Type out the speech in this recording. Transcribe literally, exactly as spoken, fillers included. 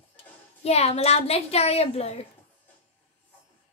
Yeah, I'm allowed legendary and blue.